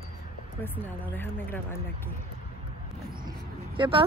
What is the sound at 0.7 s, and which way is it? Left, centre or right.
A woman's voice, centre.